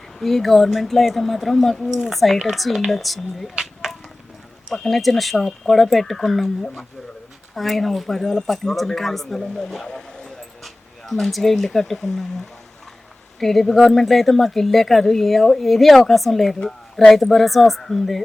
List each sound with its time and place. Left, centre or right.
0.2 s speech: centre
3.5 s a sound: centre
4.7 s speech: centre
13.4 s speech: centre
16.6 s speech: left
17.1 s speech: centre